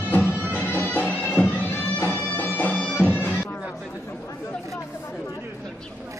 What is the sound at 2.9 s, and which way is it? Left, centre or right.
Bagpipes, left.